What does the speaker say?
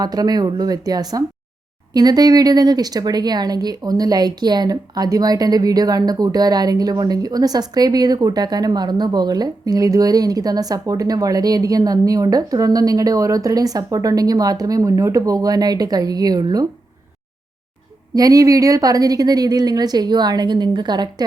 മാത്രമേ ഉള്ളൂ വ്യത്യാസം. ഇന്നത്തെ ഈ വീഡിയോ നിങ്ങൾക്ക് ഇഷ്ടപ്പെടുകയാണെങ്കിൽ ഒന്ന് ലൈക്ക് ചെയ്യാനും ആദ്യമായിട്ട് എന്റെ വീഡിയോ കാണുന്ന കൂട്ടുകാരാരെങ്കിലും ഉണ്ടെങ്കിൽ ഒന്ന് സബ്സ്ക്രൈബ് ചെയ്ത് കൂട്ടാക്കാനും മറന്നു പോകല്ലേ. നിങ്ങൾ ഇതുവരെ എനിക്ക് തന്ന സപ്പോർട്ടിന് വളരെയധികം നന്ദിയുണ്ട്. തുടർന്ന് നിങ്ങളുടെ ഓരോരുത്തരുടെയും സപ്പോർട്ടുണ്ടെങ്കിൽ മാത്രമേ മുന്നോട്ട് പോകുവാനായിട്ട് കഴിയുകയുള്ളൂ. ഞാൻ ഈ വീഡിയോയിൽ പറഞ്ഞിരിക്കുന്ന രീതിയിൽ നിങ്ങൾ ചെയ്യുകയാണെങ്കിൽ നിങ്ങൾക്ക് കറക്റ്റ്.